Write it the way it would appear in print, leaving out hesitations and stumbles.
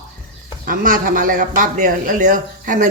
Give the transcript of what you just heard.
อาม่าทำอะไรก็ปั๊บเดียวแล้วเดี๋ยวให้มัน